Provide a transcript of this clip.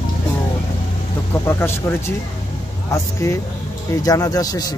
ও দুঃখ প্রকাশ করেছি। আজকে এই জানাজা শেষে।